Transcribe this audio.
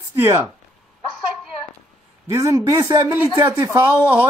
Dir? Was seid ihr? Wir sind BSR Militär TV.